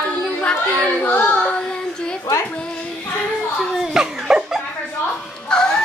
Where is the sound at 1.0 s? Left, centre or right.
Left.